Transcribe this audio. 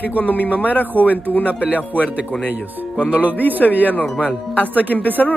Que cuando mi mamá era joven tuvo una pelea fuerte con ellos. Cuando los vi se veía normal, hasta que empezaron